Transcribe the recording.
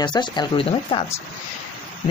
Search অ্যালগরিদমের কাজ।